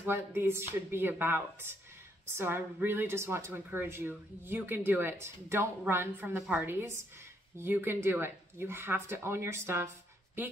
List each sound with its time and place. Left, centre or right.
0.0 s speech: right